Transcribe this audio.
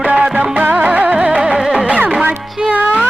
கூடாதம்மா. மச்சான்.